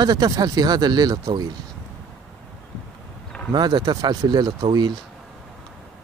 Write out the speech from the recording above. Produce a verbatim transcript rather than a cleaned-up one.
ماذا تفعل في هذا الليل الطويل؟ ماذا تفعل في الليل الطويل؟